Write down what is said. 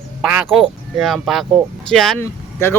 Pako. Yan, pako. So yan, gagawin.